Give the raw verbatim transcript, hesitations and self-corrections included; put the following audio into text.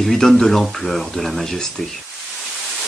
Et lui donne de l'ampleur, de la majesté.